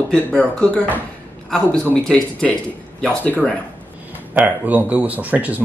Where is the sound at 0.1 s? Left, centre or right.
Centre.